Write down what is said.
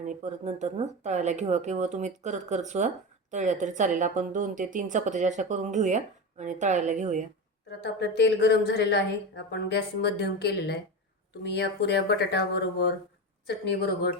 आणि परत नंतर ना तळायला घेऊया किंवा तुम्ही करत करत सुद्धा तळल्या तरी चालेल. आपण 2 ते 3 चपात्या अशा करून घेऊया आणि तळायला घेऊया. तर आता आपलं तेल गरम झालेलं आहे. आपण गॅस मध्यम केलेला आहे. तुम्ही या पुऱ्या बटाटाबरोबर, चटणीबरोबर.